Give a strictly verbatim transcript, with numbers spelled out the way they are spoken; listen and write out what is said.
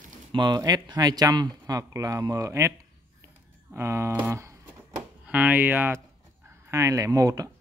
em ét hai trăm hoặc là em ét hai hai không một.